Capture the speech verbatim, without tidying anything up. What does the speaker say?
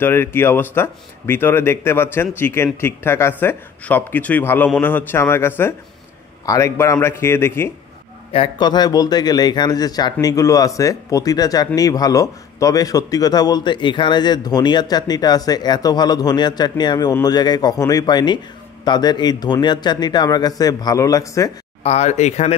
ভিতরের কি অবস্থা। ভিতরে দেখতে পাচ্ছেন চিকেন ঠিকঠাক আছে, সব কিছুই ভালো মনে হচ্ছে আমার কাছে। আরেকবার আমরা খেয়ে দেখি। এক কথায় বলতে গেলে এখানে যে চাটনিগুলো আছে প্রতিটা চাটনিই ভালো, তবে সত্যি কথা বলতে এখানে যে ধনিয়ার চাটনিটা আছে, এত ভালো ধনিয়ার চাটনি আমি অন্য জায়গায় কখনোই পাইনি। তাদের এই ধনিয়ার চাটনিটা আমার কাছে ভালো লাগছে। আর এখানে।